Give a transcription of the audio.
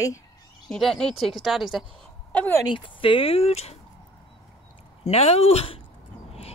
You don't need to because Daddy's there. Have we got any food? No.